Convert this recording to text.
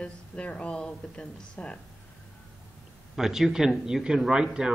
They're all within the set. But you can write down.